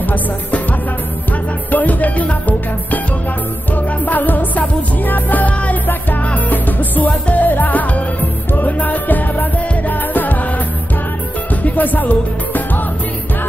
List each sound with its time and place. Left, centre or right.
0.1 s music: left
11.6 s music: left